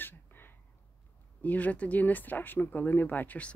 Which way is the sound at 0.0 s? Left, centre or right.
Left.